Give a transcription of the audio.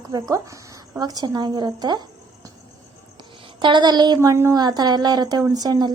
ಹಾಕಬೇಕು, ಅವಾಗ ಚೆನ್ನಾಗಿರುತ್ತೆ. ತಳದಲ್ಲಿ ಮಣ್ಣು ಆ ಥರ ಎಲ್ಲ ಇರುತ್ತೆ ಹುಣಸೆಹಣ್ಣಲ್ಲಿ.